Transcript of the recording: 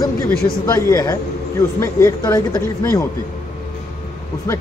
की विशेषता ये है कि उसमें एक तरह की तकलीफ नहीं होती, उसमें।